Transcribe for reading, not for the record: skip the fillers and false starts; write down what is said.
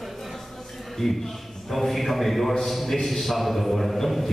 Isso. Então fica melhor se nesse sábado agora não.